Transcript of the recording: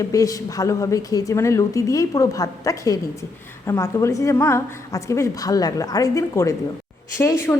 বেশ ভালোভাবে খেয়েছি, মানে লতি দিয়েই পুরো ভাতটা খেয়ে নিয়েছি। আর মাকে বলেছি যে মা আজকে বেশ ভালো লাগলো, আরেকদিন করে দিও। সেই শুনে।